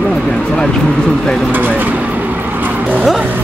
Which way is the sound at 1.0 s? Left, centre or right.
Centre.